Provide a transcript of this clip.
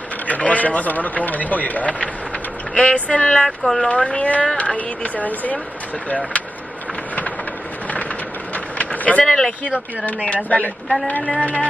Yo no sé más o menos cómo me dijo llegar. Es en la colonia, ahí dice, ven, enséñame. CTA. Es en el ejido Piedras Negras, dale, dale, dale, dale.